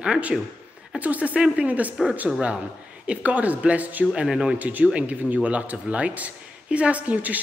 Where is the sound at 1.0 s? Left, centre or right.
Right.